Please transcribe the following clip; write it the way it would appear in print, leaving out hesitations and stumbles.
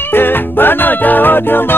Bano jaodi.